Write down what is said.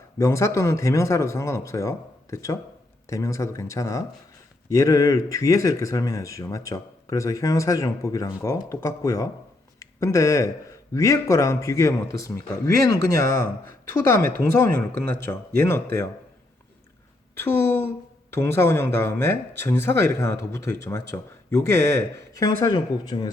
명사 또는 대명사로도 상관없어요. 됐죠? 대명사도 괜찮아. 얘를 뒤에서 이렇게 설명해 주죠. 맞죠? 그래서 형용사적 용법이란 거 똑같고요. 근데 위에 거랑 비교하면 어떻습니까? 위에는 그냥 to 다음에 동사원형으로 끝났죠. 얘는 어때요? to 동사원형 다음에 전치사가 이렇게 하나 더 붙어 있죠. 맞죠? 요게 형용사적 용법 중에서.